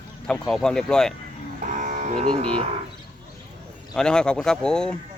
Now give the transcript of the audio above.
ทำเขาพร้อมเรียบร้อย มือลึงดี เอาในห้อยขอบคุณครับผม